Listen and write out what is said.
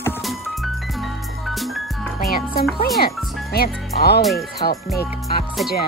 Plant some plants. Plants always help make oxygen.